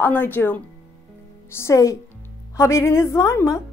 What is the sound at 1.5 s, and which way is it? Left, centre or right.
A woman's voice, left.